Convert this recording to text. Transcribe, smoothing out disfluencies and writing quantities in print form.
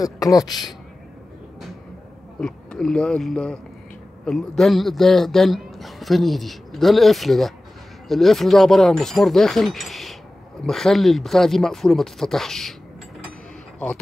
الكلاتش. ده فين ايدي؟ ده القفل، ده القفل ده عبارة عن مسمار داخل مخلي البتاعة دي مقفولة ما تتفتحش.